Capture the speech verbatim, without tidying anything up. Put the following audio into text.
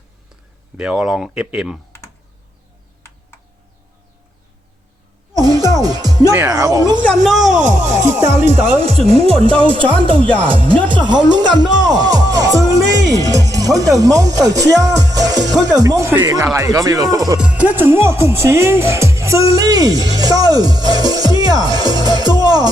เดี๋ยวลอง FM 红豆，เนี่ยครับผม ลุงกันนอที่ตาลินเตอจึงม่วนเดาจานเดาหยาเนื้อจะเฮาลุงกันนอซื้อลี่เขาเดินมองเตอเชียเขาเดินมอง เพลงอะไรก็ไม่รู้ เนื้อจึงมั่วคุงสีซื้อลี่เตอเชียตัว。